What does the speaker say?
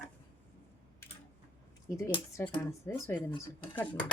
ಇದು ಎಕ್ಸ್ಟ್ರಾ ಕಾಣಿಸ್ತದೆ. ಸೊ ಇದನ್ನು ಸ್ವಲ್ಪ ಕಟ್ ಮಾಡಿ.